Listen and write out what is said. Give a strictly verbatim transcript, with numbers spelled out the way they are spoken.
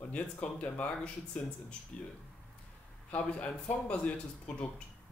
Und jetzt kommt der magische Zins ins Spiel. Habe ich ein fondsbasiertes Produkt,